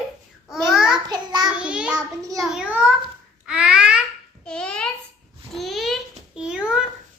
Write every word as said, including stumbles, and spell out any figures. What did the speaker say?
O P Q R S T U.